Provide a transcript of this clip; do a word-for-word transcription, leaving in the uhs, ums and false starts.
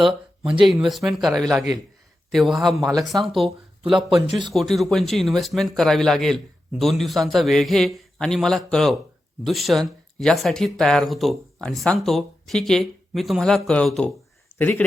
म्हणजे इन्व्हेस्टमेंट करावी लागेल. तेव्हा हा मालक सांगतो, तुला पंचवीस कोटी रुपयांची इन्व्हेस्टमेंट करावी लागेल, दोन दिवसांचा वेळ घे आणि मला कळव. दुष्यंत यासाठी तयार होतो आणि सांगतो, ठीक आहे, मी तुम्हाला कळवतो. तर इकडे.